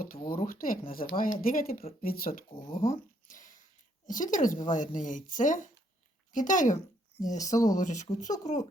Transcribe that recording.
Творог, хто як називає, 9%. Сюди розбиваю одне яйце, вкидаю столову ложечку цукру.